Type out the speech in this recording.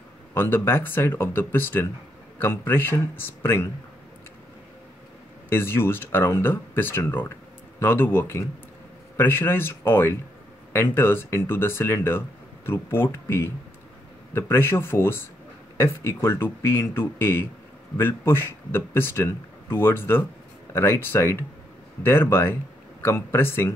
On the back side of the piston, compression spring is used around the piston rod. Now the working. Pressurized oil enters into the cylinder through port P. The pressure force F equal to P into A will push the piston towards the right side, thereby compressing.